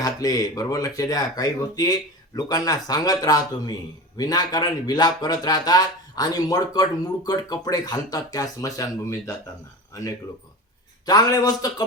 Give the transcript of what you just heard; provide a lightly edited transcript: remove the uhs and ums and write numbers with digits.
घातले. बरोबर लक्ष द्या. काही गोष्टी लोकांना सांगत राहा तुम्ही. विनाकारण विलाप करत राहतात आणि मडकट मुडकट कपडे घालतात त्या स्मशानभूमीत जाताना. अनेक लोक चांगले मस्त.